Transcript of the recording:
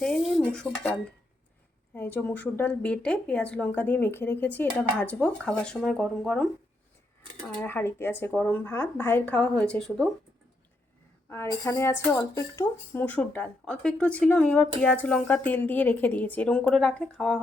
মুসুর ডাল, এই যে মুসুর ডাল বেটে পেঁয়াজ লঙ্কা দিয়ে মেখে রেখেছি, এটা ভাজবো খাবার সময় গরম গরম। আর হাঁড়িতে আছে গরম ভাত, ভাইয়ের খাওয়া হয়েছে শুধু। আর এখানে আছে অল্প একটু মুসুর ডাল, অল্প একটু ছিল, আমি আবার পেঁয়াজ লঙ্কা তেল দিয়ে রেখে দিয়েছি, এরকম করে রাখলে খাওয়া হয়।